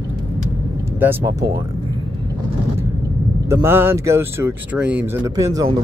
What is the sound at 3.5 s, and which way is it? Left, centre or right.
Speech, centre.